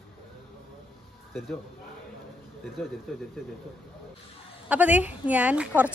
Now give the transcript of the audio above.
ചിരിച്ചോ ചിരിച്ചോ ചിരിച്ചോ ചിരിച്ചോ ചിരിച്ചോ. അപ്പോൾ ദേ ഞാൻ കുറച്ച്.